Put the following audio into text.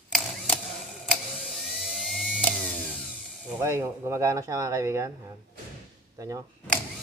Okay, gumagana siya mga kaibigan. Ayan. Ito nyo.